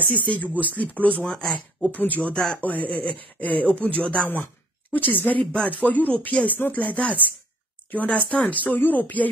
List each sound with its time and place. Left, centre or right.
0.1 s speech: left
1.2 s speech: centre
1.8 s speech: left
2.3 s speech: centre
2.6 s speech: left